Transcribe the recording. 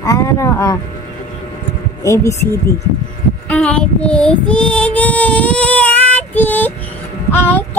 Ano ah? A, B, C, D. A, B, C, D, E, F, G, H,